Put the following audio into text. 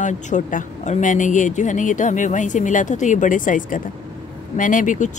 छोटा, और मैंने ये जो है ना, ये तो हमें वहीं से मिला था तो ये बड़े साइज़ का था। मैंने भी कुछ।